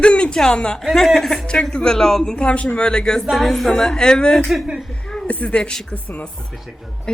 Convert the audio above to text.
Nikahına. Evet. Çok güzel oldun. Tam şimdi böyle göstereyim sana. Evet. Siz de yakışıklısınız. Teşekkür ederim.